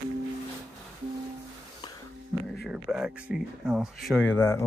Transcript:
There's your back seat. I'll show you that a